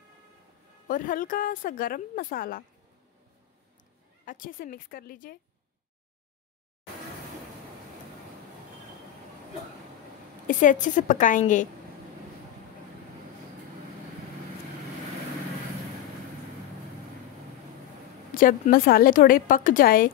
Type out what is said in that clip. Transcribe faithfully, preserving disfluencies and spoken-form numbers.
और हल्का सा गरम मसाला। अच्छे से मिक्स कर लीजिए। इसे अच्छे से पकाएंगे। जब मसाले थोड़े पक जाए।